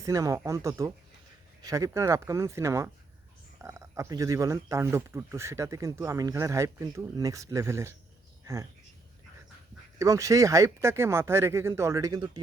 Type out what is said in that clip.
Cinema অন্তত শাকিব খানের upcoming cinema আপনি যদি বলেন তাণ্ডব 2, তো সেটাতে কিন্তু আমিন খানের হাইপ কিন্তু নেক্সট লেভেলের। হ্যাঁ, এবং সেই হাইপটাকে মাথায় রেখে কিন্তু অলরেডি কিন্তু।